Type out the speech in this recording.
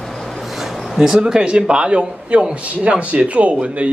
你是不是可以先把它用像写作文的一